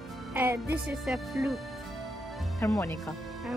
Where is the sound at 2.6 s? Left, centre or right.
Centre.